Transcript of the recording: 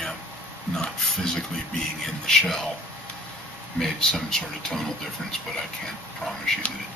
Amp not physically being in the shell made some sort of tonal difference, but I can't promise you that it